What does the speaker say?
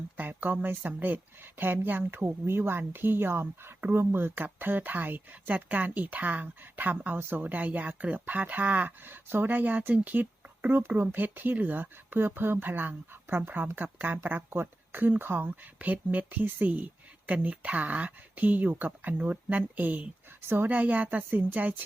แต่ก็ไม่สำเร็จ แถมยังถูกวิวันที่ยอมร่วมมือกับเทิดไทยจัดการอีกทางทำเอาโสดายาเกือบพลาดท่า โสดายาจึงคิดรวบรวมเพชรที่เหลือเพื่อเพิ่มพลัง พร้อมๆกับการปรากฏขึ้นของเพชรเม็ดที่สี่กนิษฐาที่อยู่กับอนุชนั่นเอง โสดายาตัดสินใจ